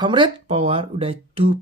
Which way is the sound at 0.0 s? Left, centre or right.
Centre.